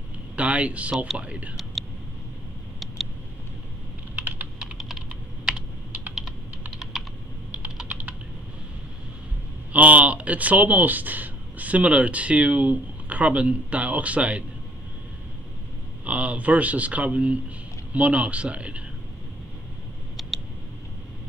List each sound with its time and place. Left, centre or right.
0.4 s speech: centre
4.1 s typing: centre
4.7 s computer keyboard: centre
6.9 s computer keyboard: centre
9.7 s speech: right
16.0 s speech: centre
20.2 s a sound: centre